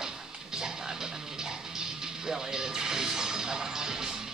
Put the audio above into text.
It's that bad, but I mean, really, it is pretty stupid how that happens.